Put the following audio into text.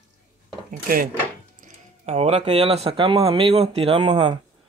Ok, ahora que ya la sacamos, amigos, tiramos a